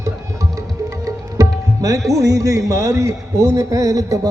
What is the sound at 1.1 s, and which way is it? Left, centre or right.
Tabla, right.